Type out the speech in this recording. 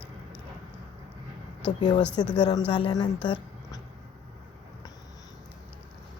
तूप व्यवस्थित गरम झाल्यानंतर.